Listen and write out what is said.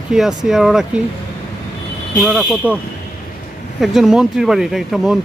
কি আছে আর ওরা কি, ওনারা কত, একজন মন্ত্রীর বাড়ি, এটা একটা মন্ত্রী।